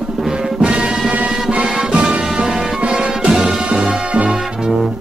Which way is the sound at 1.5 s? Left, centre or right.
Right.